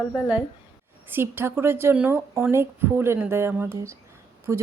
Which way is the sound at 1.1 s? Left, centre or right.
Centre.